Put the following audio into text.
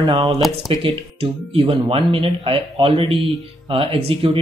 Now let's pick it to even 1 minute. I already executed.